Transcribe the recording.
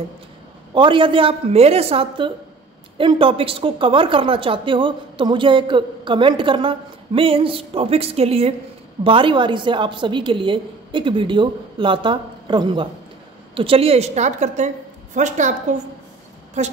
और यदि आप मेरे साथ इन टॉपिक्स को कवर करना चाहते हो तो मुझे एक कमेंट करना, मैं इन टॉपिक्स के लिए बारी बारी से आप सभी के लिए एक वीडियो लाता रहूँगा। तो चलिए स्टार्ट करते हैं। फर्स्ट